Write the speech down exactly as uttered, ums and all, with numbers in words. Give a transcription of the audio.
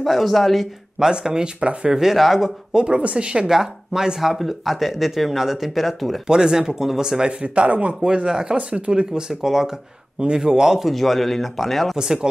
Vai usar ali basicamente para ferver água ou para você chegar mais rápido até determinada temperatura. Por exemplo, quando você vai fritar alguma coisa, aquelas frituras que você coloca um nível alto de óleo ali na panela, você coloca